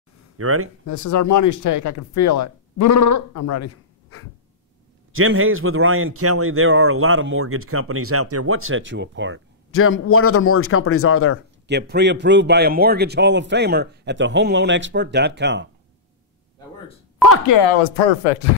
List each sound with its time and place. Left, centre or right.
0.4 s speech: right
0.8 s speech: left
5.1 s a man's voice: right
9.7 s a man's voice: left
11.6 s a man's voice: right
17.5 s speech: left